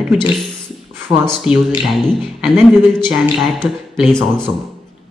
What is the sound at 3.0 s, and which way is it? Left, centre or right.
Speech, centre.